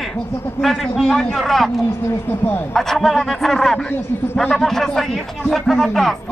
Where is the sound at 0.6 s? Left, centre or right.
Centre.